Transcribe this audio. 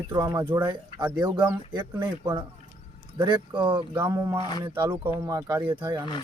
મિત્રો આમાં જોડાય. આ દેવગામ એક નહીં પણ દરેક ગામોમાં અને તાલુકાઓમાં કાર્ય થાય આનું.